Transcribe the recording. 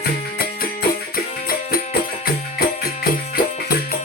(no speech)